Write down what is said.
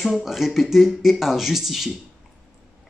Répétées et injustifiées.